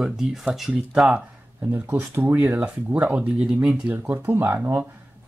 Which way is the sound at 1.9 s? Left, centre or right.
Right.